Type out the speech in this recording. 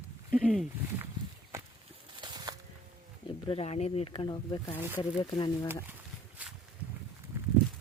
ಇಬ್ಬರು ರಾಣಿರ್ನ ಹಿಡ್ಕೊಂಡು ಹೋಗ್ಬೇಕು, ಹಾಲು ಕರಿಬೇಕು ನಾನು ಇವಾಗ.